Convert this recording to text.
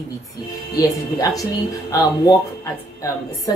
Yes, it would actually work at a